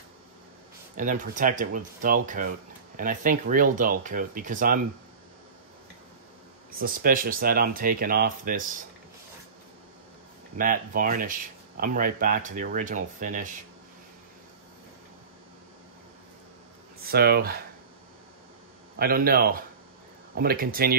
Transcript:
And then protect it with Dullcote. And I think real Dullcote, because I'm suspicious that I'm taking off this matte varnish. I'm right back to the original finish. So, I don't know. I'm going to continue.